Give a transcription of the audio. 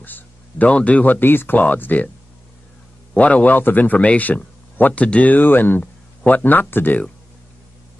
Don't do what these clods did. What a wealth of information. What to do and what not to do.